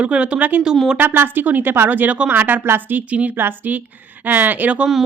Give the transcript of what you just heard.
তোমরা কিন্তু মোটা প্লাস্টিকও নিতে পারো, যেরকম আটার প্লাস্টিক, চিনির প্লাস্টিক, এরকম।